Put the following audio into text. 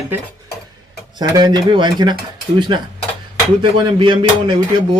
అంటే సరే అని చెప్పి వంచిన చూసిన, చూస్తే కొంచెం బియ్యం బియ్యం ఉన్నాయి. ఉట్టిగా.